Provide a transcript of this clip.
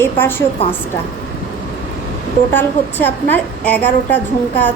এই পাশেও 5টা। টোটাল হচ্ছে আপনার 11টা ঝুমকা।